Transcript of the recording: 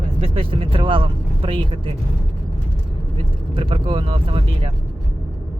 З безпечним інтервалом проїхати від припаркованого автомобіля.